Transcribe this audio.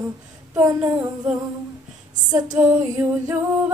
Ponovo sa tvoju ljubav.